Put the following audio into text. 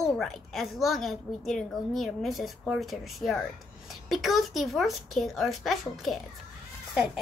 All right, as long as we didn't go near Mrs. Porter's yard. Because divorced kids are special kids, said.